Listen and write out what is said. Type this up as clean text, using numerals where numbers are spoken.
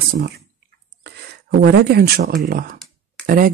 أسمر. هو راجع إن شاء الله، راجع.